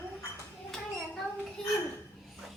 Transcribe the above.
ที่ข้างยังต้องขึ้น